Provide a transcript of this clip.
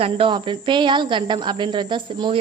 கண்டம் அப்படின்னு, பேயால் கண்டம் அப்படின்றது தான் மூவி.